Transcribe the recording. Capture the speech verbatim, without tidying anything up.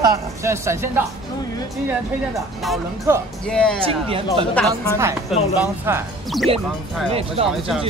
现在闪现到，终于今年推荐的老人客，耶，经典本帮菜，本帮菜，本帮菜，你也知道，我们经济。